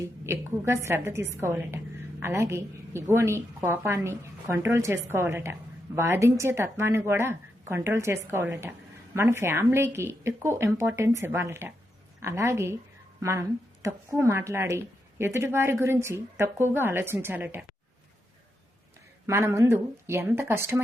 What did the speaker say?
ఎక్కువగా శ్రద్ధ తీసుకోవాలట. అలాగే ఇగోని, కోపాన్ని కంట్రోల్ చేసుకోవాలట. వాదించే తత్వాన్ని కూడా కంట్రోల్ చేసుకోవాలట. మన ఫ్యామిలీకి ఎక్కువ ఇంపార్టెన్స్ ఇవ్వాలట. అలాగే మనం తక్కువ మాట్లాడి ఎదుటివారి గురించి తక్కువగా ఆలోచించాలట. మన ముందు ఎంత కష్టమైన